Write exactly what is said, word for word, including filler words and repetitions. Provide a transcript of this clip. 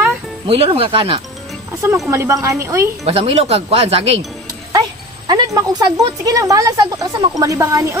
Muilo ra makakana. Asa man ko malibang ani oy? Basta muilo kag kuan saging. Ay, anad man kog sagbot. Sige lang, bahala sagbot. Asa man ko malibang ani.